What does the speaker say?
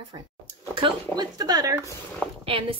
Coat with the butter and the